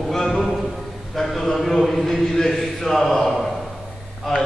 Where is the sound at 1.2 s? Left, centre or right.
Centre.